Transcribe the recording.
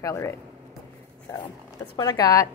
Color it. So that's what I got.